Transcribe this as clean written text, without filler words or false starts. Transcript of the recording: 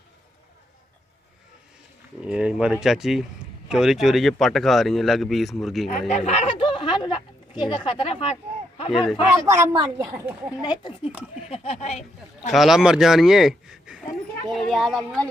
ये हमारी चाची चोरी चोरी ये पट खा रही है, लेग पीस मुर्गी का। ये देखो। खा ला, मर जानी है।